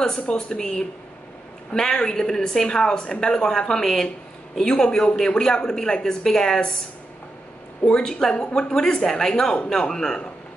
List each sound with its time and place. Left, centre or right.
0.0 s speech: centre
8.0 s speech: centre